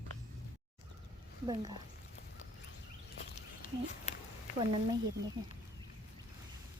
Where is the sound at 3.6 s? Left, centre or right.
Left.